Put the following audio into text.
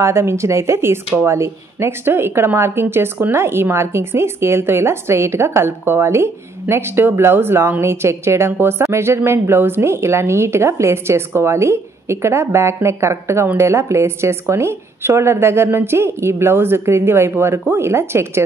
పాదం ఇంచునైతే తీసుకోవాలి. నెక్స్ట్ ఇక్కడ మార్కింగ్ చేసుకున్న ఈ మార్కింగ్స్ని స్కేల్తో ఇలా స్ట్రైట్గా కలుపుకోవాలి. నెక్స్ట్ బ్లౌజ్ లాంగ్ని చెక్ చేయడం కోసం మెజర్మెంట్ బ్లౌజ్ని ఇలా నీట్గా ప్లేస్ చేసుకోవాలి. ఇక్కడ బ్యాక్ నెక్ కరెక్ట్గా ఉండేలా ప్లేస్ చేసుకొని షోల్డర్ దగ్గర నుంచి ఈ బ్లౌజ్ క్రింది వైపు వరకు ఇలా చెక్